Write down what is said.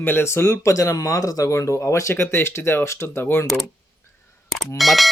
ಮೇಲೆ ಸ್ವಲ್ಪ ಜನ ಮಾತ್ರ ತಗೊಂಡು, ಅವಶ್ಯಕತೆ ಎಷ್ಟಿದೆ ಅಷ್ಟು ತಗೊಂಡು. ಮತ್ತೆ.